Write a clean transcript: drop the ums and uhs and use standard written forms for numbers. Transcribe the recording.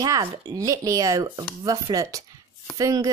We have Litleo, Rufflet, Fungus.